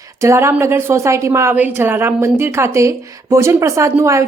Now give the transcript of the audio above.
જલારામનગર સોસાયટીમાં આવેલ જલારામ મંદિર ખાતે ભોજન પ્રસાદનું આયોજન.